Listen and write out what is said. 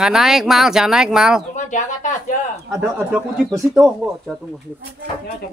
Jangan naik, Mal, jangan naik, Mal. Cuma diangkat aja. Ada kunci besi tuh, kok jatuh.